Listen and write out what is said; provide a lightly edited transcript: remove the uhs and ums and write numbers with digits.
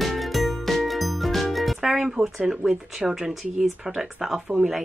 It's very important with children to use products that are formulated